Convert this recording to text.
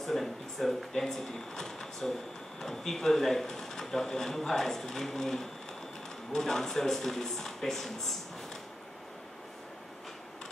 And pixel density. So people like Dr. Anubha has to give me good answers to these questions.